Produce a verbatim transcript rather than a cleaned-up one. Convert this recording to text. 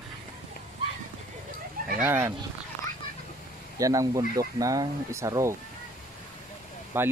Ayan. Yan ang bundok ng Isarog.